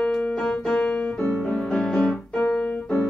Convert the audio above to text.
(no speech)